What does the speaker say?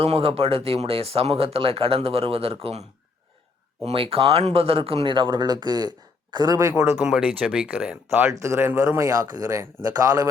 ஒருமுகப்படுத்தி உம்முடைய சமூகத்தில் கடந்து வருவதற்கும் உம்மை காண்பதற்கும் நீர் அவர்களுக்கு கிருபை கொடுக்கும்படி ஜெபிக்கிறேன். தாழ்த்துகிறேன், வெறுமையாக்குகிறேன். இந்த கால.